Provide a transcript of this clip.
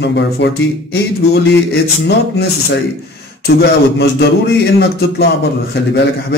Number 48 بيقول لي it's not necessary to go out، مش ضروري انك تطلع بره. خلي بالك يا حبايبي.